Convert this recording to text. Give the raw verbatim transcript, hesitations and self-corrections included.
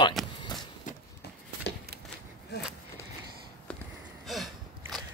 Fine.